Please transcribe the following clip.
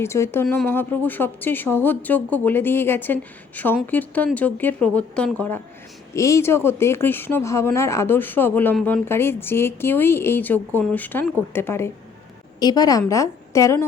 চৈতন্য মহাপ্রভু সবচেয়ে সহজ যজ্ঞ বলে দিয়ে গেছেন সংকীর্তন যজ্ঞের প্রবর্তন করা। এই জগতে কৃষ্ণ ভাবনার আদর্শ অবলম্বনকারী যে কেউই এই যজ্ঞ অনুষ্ঠান করতে পারে। এবার আমরা 13।